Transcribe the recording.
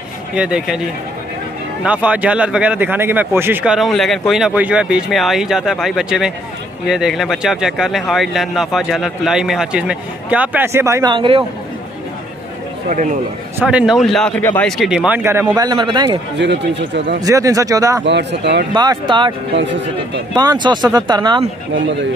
ये देखें जी, नाफा झालर वगैरह दिखाने की मैं कोशिश कर रहा हूँ, लेकिन कोई ना कोई जो है बीच में आ ही जाता है भाई बच्चे में। ये देख लें बच्चा, आप चेक कर लें, हाइट लेंथ नाफा झालर पलाई में हर चीज़ में। क्या पैसे भाई मांग रहे हो? 9.5 लाख। 9.5 लाख रुपया भाई इसकी डिमांड कर रहे हैं। मोबाइल नंबर बताएंगे? 0314 0314 62 67 62 577 577। नाम? मोहम्मद।